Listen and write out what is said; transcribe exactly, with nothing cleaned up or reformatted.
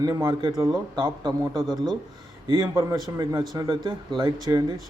అన్ని మార్కెట్లలో top tomato ధరలు. ఈ ఇన్ఫర్మేషన్ మీకు నచ్చినట్లయితే లైక్ చేయండి.